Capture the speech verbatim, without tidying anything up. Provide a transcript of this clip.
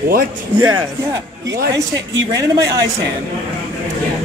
What? Yes. Yeah, he, What? Ice hand, he ran into my ice hand.